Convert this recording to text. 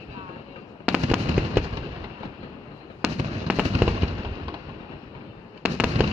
Gare.